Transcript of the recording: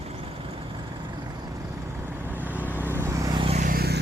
(no speech)